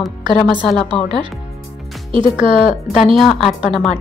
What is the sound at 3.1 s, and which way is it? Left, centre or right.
Speech, centre.